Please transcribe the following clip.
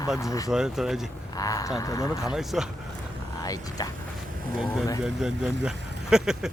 만들어서 들어야지. 자, 자, 너는 가만히 있어. 아이 진짜. 이제.